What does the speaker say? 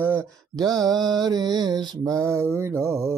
ederiz Mevla.